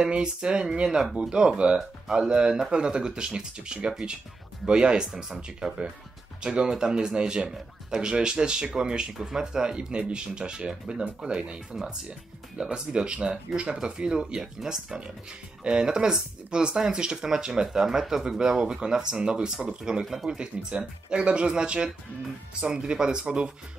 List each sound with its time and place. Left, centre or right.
0.0 s speech: right
17.8 s speech: centre; by 23.5 s right